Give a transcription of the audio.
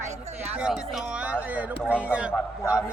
เขตติดต่อไอ้ลพบุรีเนี่ย